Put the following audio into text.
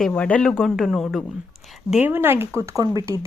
ಒಡಲುಗೊಂಡು ನೋಡು. ದೇವನಾಗಿ ಕೂತ್ಕೊಂಡ್ಬಿಟ್ಟಿದ್ದೀಯ.